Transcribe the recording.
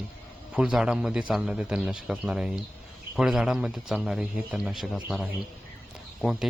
फुलझाडामध्ये चालणारे तणनाशक असणार आहे. फळझाडामध्ये चालणारे हे तणनाशक असणार आहे. कोणत्याही.